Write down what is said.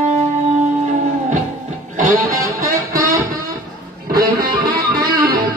(no speech)